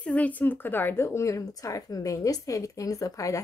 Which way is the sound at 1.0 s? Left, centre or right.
Left.